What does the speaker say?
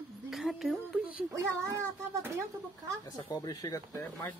Caramba, gente. Olha lá, ela tava dentro do carro. Essa cobra chega até mais de